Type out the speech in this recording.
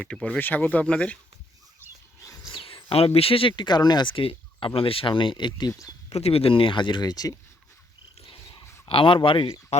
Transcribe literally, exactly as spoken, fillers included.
একটি পর্বে স্বাগত আপনাদের। আমরা বিশেষ একটি কারণে আজকে আপনাদের সামনে একটি প্রতিবেদন নিয়ে হাজির হয়েছি। আমার বাড়ির।